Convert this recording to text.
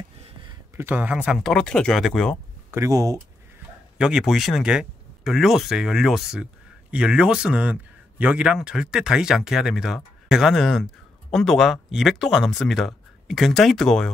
필터는 항상 떨어뜨려 줘야 되고요. 그리고 여기 보이시는 게 연료호스예요. 연료호스. 이 연료호스는 여기랑 절대 닿이지 않게 해야 됩니다. 배관은 온도가 200도가 넘습니다. 굉장히 뜨거워요.